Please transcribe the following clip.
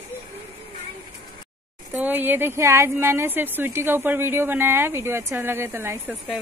तो ये देखिए, आज मैंने सिर्फ स्वीटी का ऊपर वीडियो बनाया है। वीडियो अच्छा लगे तो लाइक सब्सक्राइब।